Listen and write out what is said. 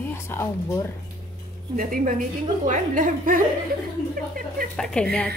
Ya sak ombor. Ndak timbang iki engko kuwae blabar. Tak gene.